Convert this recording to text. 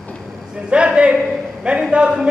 Since that date, many thousand